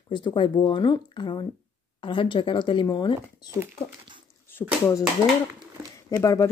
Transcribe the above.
Questo qua è buono, arancia, carota e limone, succo, succoso zero. Le barbabietole.